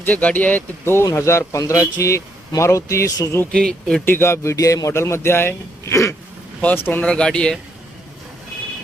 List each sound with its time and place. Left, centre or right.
0.0 s speech: left
1.0 s speech: left
3.5 s speech: centre
4.0 s speech: left
4.5 s speech: left
5.9 s a sound: left
6.7 s speech: left
7.0 s speech: centre